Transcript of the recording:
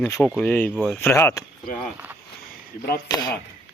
Не фокус, ей боже. Фрегат. Фрегат. І брат фрегат.